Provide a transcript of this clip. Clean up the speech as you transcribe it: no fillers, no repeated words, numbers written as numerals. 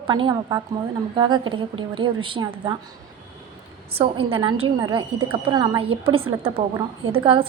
பண்ணி நம்ம பார்க்கும்போது நமக்காக கிடைக்கக்கூடிய ஒரே ஒரு விஷயம் அதுதான். ஸோ இந்த நன்றி உணர்வை இதுக்கப்புறம் நம்ம எப்படி செலுத்த போகிறோம், எதுக்காக?